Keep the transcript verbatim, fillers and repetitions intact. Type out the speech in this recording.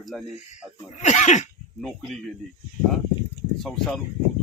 वडिलांनी आत्महत्या केली. नोकरी गेली, हा संसार.